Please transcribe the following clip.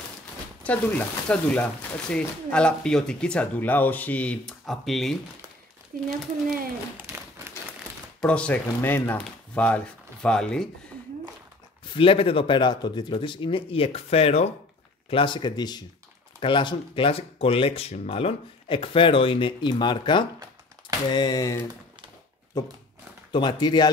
Τσαντούλα, τσαντούλα, έτσι, αλλά ποιοτική τσαντούλα, όχι απλή. Την έχουνε προσεγμένα βάλει. Βλέπετε εδώ πέρα τον τίτλο της, είναι η Εκφέρω Classic Edition. Classic Collection μάλλον. Εκφέρω είναι η μάρκα. Το material.